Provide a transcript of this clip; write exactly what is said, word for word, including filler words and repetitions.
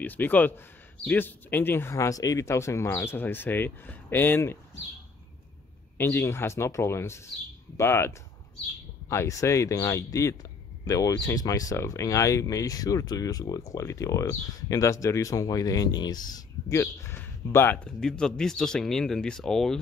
Because this engine has eighty thousand miles, as I say, and engine has no problems. But I say then I did the oil change myself, and I made sure to use good quality oil, and that's the reason why the engine is good. But this, this doesn't mean that this oil